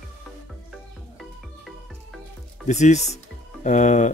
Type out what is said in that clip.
This is